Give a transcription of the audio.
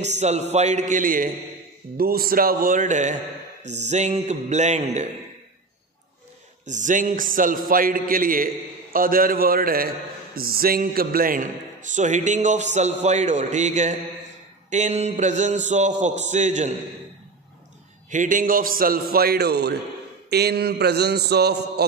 Sulphide के लिए दूसरा वर्ड है zinc blende. Zinc sulphide के लिए अदर वर्ड है zinc blende. So heating of sulphide ore, ठीक है, in presence of oxygen, heating of sulphide ore in presence of